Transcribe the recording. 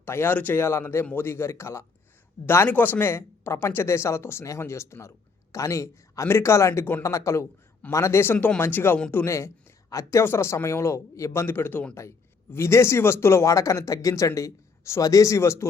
తయారు చేయాలన్నదే మోదీ గారి కల. దానికోసమే ప్రపంచ దేశాలతో స్నేహం చేస్తున్నారు. కానీ అమెరికా లాంటి గుంటనక్కలు మన దేశంతో మంచిగా ఉంటూనే అత్యవసర సమయంలో ఇబ్బంది పెడుతూ ఉంటాయి. విదేశీ వస్తువుల వాడకాన్ని తగ్గించండి, స్వదేశీ వస్తువులు.